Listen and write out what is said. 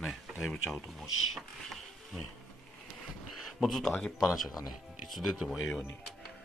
ね、だいぶちゃうと思うし。ね。もうずっと開けっぱなしやからね、いつ出てもええように。